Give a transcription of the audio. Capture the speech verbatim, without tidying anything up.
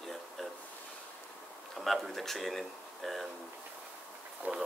Yeah, um, I'm happy with the training. Um, of course.